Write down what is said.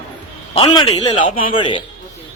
On ಮಾಡಿ. ಇಲ್ಲ ಇಲ್ಲ, ಆಫ್ ಮಾಡಬೇಡಿ.